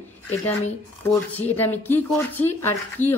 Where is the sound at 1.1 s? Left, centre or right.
Centre.